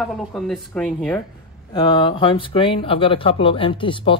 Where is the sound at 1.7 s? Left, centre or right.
Centre.